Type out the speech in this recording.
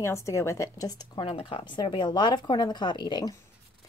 Else to go with it, just corn on the cob. So there'll be a lot of corn on the cob eating.